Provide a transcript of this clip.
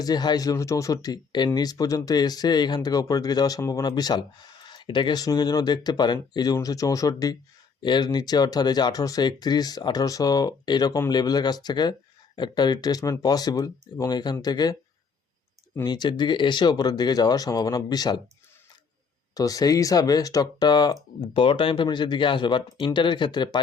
যে হাই ছিল 1964, এর নিচ পর্যন্ত এসে এইখান থেকে উপরের দিকে যাওয়ার সম্ভাবনা বিশাল। এটাকে সুইংয়ের জন্য দেখতে পারেন। এই যে 1964 এর নিচে, অর্থাৎ এই যে 1831, 1800 এইরকম লেভেলের কাছ থেকে একটা রিট্রেসমেন্ট পসিবল এবং এখান থেকে নিচের দিকে এসে ওপরের দিকে যাওয়ার সম্ভাবনা বিশাল। তো সেই হিসাবে স্টকটা বড় টাইম ফ্রেম নিচের দিকে আসবে, বাট ইন্টারের ক্ষেত্রে।